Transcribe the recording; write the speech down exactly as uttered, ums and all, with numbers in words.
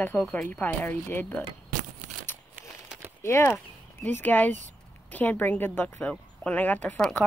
That code card you probably already did, but yeah, these guys can bring good luck though. When I got the front card.